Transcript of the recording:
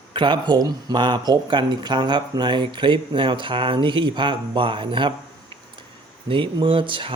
ครับผมมาพบกันอีกครั้งครับในคลิปแนวทางนี่คืออีภาคบ่ายนะครับ นี้เมื่อเช้า